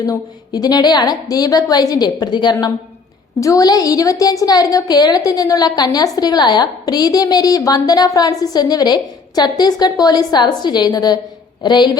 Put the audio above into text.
ഇതിനിടെയാണ് ദീപക് ബൈജിന്റെ പ്രതികരണം. ജൂലൈ 25-നായിരുന്നു കേരളത്തിൽ നിന്നുള്ള കന്യാസ്ത്രീകളായ പ്രീതി മേരി, വന്ദന ഫ്രാൻസിസ് എന്നിവരെ ഛത്തീസ്ഗഡ് പോലീസ് അറസ്റ്റ് ചെയ്യുന്നത്. റെയിൽവേ